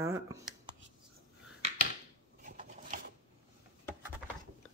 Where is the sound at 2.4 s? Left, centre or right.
Right.